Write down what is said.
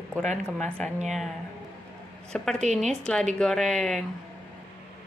Ukuran kemasannya. Seperti ini setelah digoreng.